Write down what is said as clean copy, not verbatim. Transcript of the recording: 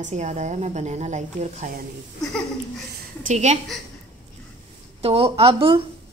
से याद आया, मैं बनाना लाई थी और खाया नहीं। ठीक है, तो अब।